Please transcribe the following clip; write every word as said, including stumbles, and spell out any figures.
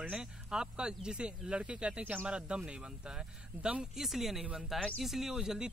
लें। आपका जिसे लड़के कहते हैं कि हमारा दम नहीं बनता है, दम इसलिए नहीं बनता है इसलिए वो जल्दी।